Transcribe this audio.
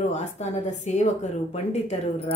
ಆಸ್ಥಾನದ ಸೇವಕರು, ಪಂಡಿತರು.